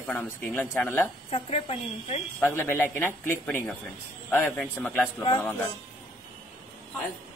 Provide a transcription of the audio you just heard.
பண்ணாம இருக்கீங்களா சேனலை சப்ஸ்கிரைப் பண்ணிங்க ஃப்ரெண்ட்ஸ். பக்கத்தில் பெல் ஐக்கனை கிளிக் பண்ணிங்க friends. Okay friends, நம்ம கிளாஸ்க்குள்ள போலாம் வாங்க.